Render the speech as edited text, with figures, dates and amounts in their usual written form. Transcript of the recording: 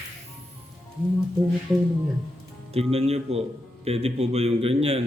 Yung mga tulo-tulo yan. Tignan niyo po, pwede po ba yung ganyan?